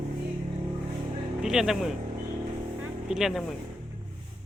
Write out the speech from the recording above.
ปิดเรียนจักมื้อ ปิดเรียนจักมื้อ